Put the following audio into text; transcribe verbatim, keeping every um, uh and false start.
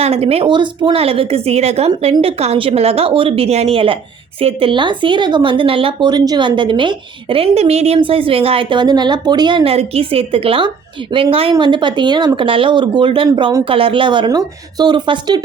ஆனதுமே ஒரு ஸ்பூன் அளவுக்கு சீரகம், ரெண்டு காஞ்ச மிளகாய், ஒரு பிரியாணி இலை சேர்த்துடலாம். சீரகம் வந்து நல்லா பொரிஞ்சு வந்ததுமே ரெண்டு மீடியம் சைஸ் வெங்காயத்தை வந்து நல்லா பொடியாக நறுக்கி சேர்த்துக்கலாம். வெங்காயம் வந்து பார்த்திங்கன்னா நமக்கு நல்லா ஒரு கோல்டன் ப்ரௌன் கலரில் வரணும். ஸோ ஒரு ஃபஸ்ட்டு.